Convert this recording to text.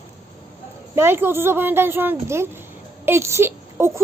Belki 30 aboneden sonra değil. Okul.